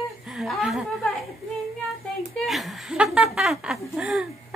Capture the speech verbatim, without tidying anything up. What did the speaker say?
Ang babait ninyo. Thank you.